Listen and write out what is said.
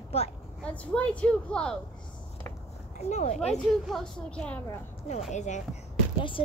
But that's way too close. No, it isn't. Way too close to the camera. No, it isn't. Yes, it